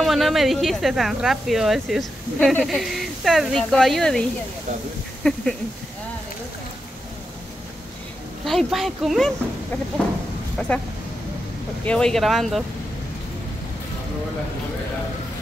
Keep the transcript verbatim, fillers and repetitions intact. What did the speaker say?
¿Cómo no me dijiste tan rápido? Decir. Está rico, ayudi. Ay, va a comer. Pasa, porque voy grabando.